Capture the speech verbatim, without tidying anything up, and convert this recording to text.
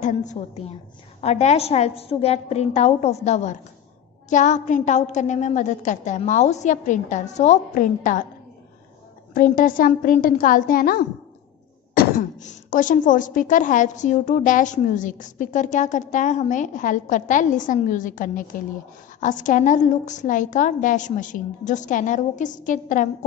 Buttons होती हैं। और dash helps to get print out of the work. क्या प्रिंट आउट करने में मदद करता है, माउस या printer? So printer, printer से हम प्रिंट निकालते हैं ना। Question four, speaker helps you to dash music. Speaker क्या करता है, हमें हेल्प करता है लिसन म्यूजिक करने के लिए। A scanner looks like a dash machine. जो स्कैनर वो किसके तरह।